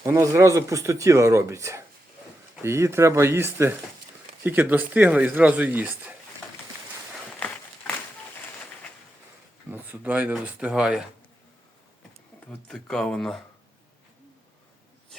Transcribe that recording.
Вона зразу пустотіла робиться. Її треба їсти, тільки достигла і зразу їсти. Ну, сюди йде, достигає. Ось така вона.